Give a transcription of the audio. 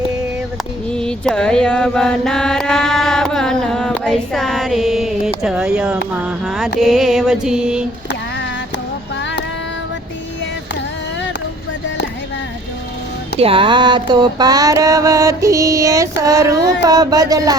દેવજી. જય વન રાવણ વૈસારે, જય મહાદેવજી. ત્યાં તો પાર્વતીએ સ્વરૂપ બદલાવ્યા જો. ત્યાં તો પાર્વતીએ સ્વરૂપ બદલા.